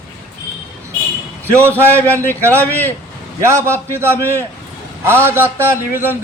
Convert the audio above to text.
शिवसाहेब यांनी करावी. या बाबतीत आम्ही आज आता निवेदन.